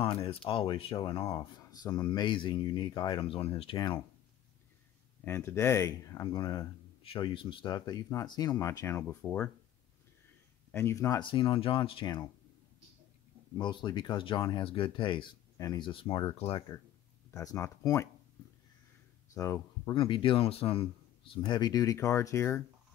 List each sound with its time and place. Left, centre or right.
0.0 s speech: left
5.2 s speech: centre
10.7 s speech: centre
13.6 s speech: centre
19.3 s speech: centre